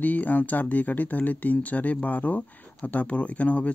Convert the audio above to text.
4 দিয়ে কাটি তাহলে 3 4 12, আর তারপর এখানে হবে।